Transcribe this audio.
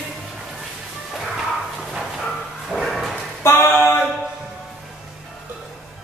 Bye.